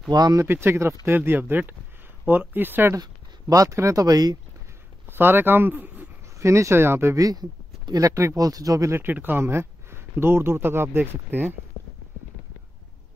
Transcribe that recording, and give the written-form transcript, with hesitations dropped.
वहाँ हमने पीछे की तरफ दे दी अपडेट। और इस साइड बात करें तो भाई सारे काम फिनिश है, यहाँ पे भी इलेक्ट्रिक पोल से जो भी रिलेटेड काम है दूर दूर तक आप देख सकते हैं।